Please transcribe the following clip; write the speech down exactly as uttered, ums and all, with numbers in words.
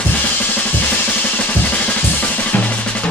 (no speech)